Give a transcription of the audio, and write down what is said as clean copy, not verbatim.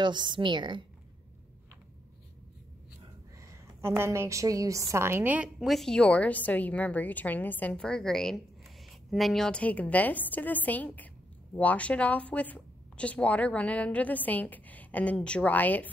Smear. And then make sure you sign it with yours, so you remember you're turning this in for a grade. And then you'll take this to the sink, wash it off with just water, run it under the sink, and then dry it.